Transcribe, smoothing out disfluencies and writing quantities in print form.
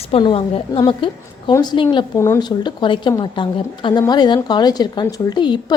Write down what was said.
பண்ணுவாங்க. நமக்கு கவுன்சிலிங்கில் போகணுன்னு சொல்லிட்டு குறைக்க மாட்டாங்க. அந்த மாதிரி ஏதாவது காலேஜ் இருக்கான்னு சொல்லிட்டு இப்போ.